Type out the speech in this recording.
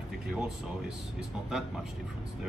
Practically also is not that much difference.